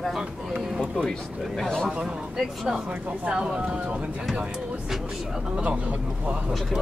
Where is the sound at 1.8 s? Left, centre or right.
Centre.